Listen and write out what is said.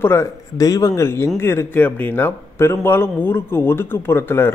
தெய்வங்கள் எங்கே இருக்குது அப்படின்னா பெரும்பாலும் ஊருக்கு ஒதுக்குப்புறத்தில்.